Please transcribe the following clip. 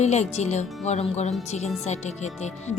লাগছিল গরম গরম চিকেন সাটে খেতে।